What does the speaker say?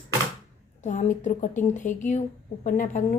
તો આ મિત્રો, કટિંગ થઈ ગયું ઉપરના ભાગનું.